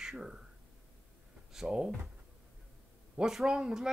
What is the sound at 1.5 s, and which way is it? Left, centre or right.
Speech, centre.